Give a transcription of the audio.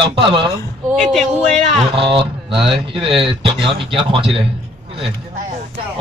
200无？一定有的啦。哦，来，彼个重要物件看一下，紧。